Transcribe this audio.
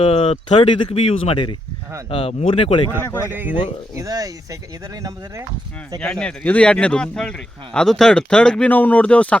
Third ಇದಕ್ಕೆ ಭೀ use ಮಾಡೀರಿ, ಮೂರನೇ ಕೊಳೆಗೆ. ಇದ್ರಲ್ಲಿ ನಮ್ದ್ರಿ. ಇದು ಎರಡನೇದು, ಅದು ಥರ್ಡ್ಗೆ ಭೀ ನಾವು ನೋಡಿದೆವು.